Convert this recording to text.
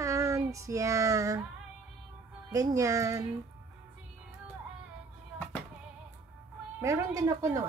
Siya. Ganyan. Meron din ako ng